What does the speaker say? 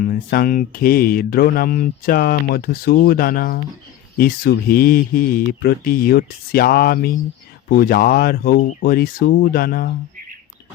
শঙ্খে দ্রোণম চ মধুসূদন ইষুভিः প্রতিয়োৎস্যামি পূজার্হৌ অরিসূদন।